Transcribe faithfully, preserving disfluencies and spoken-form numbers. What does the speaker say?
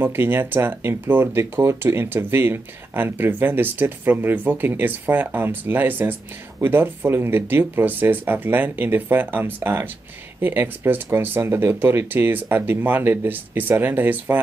Kenyatta implored the court to intervene and prevent the state from revoking his firearms license without following the due process outlined in the Firearms Act. He expressed concern that the authorities had demanded he surrender his firearms.